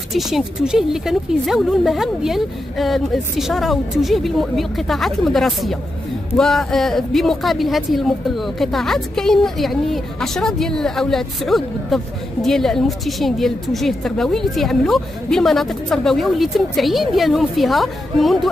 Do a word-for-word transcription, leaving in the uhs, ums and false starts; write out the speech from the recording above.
المفتشين في التوجيه اللي كانوا كيزاولوا المهام ديال الاستشارة والتوجيه بالقطاعات المدرسية. وبمقابل هذه القطاعات كاين يعني عشرة ديال أو لا تسعود بالضبط ديال المفتشين ديال التوجيه التربوي اللي تيعملوا بالمناطق التربوية واللي تم التعيين ديالهم فيها منذ.